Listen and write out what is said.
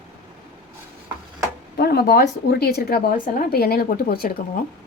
இப்போ நம்ம பால்ஸ் உருட்டி வச்சிருக்கிற பால்ஸ் எல்லாம் இப்போ எண்ணெயில் போட்டு பொரிச்சு எடுக்க போகிறோம்.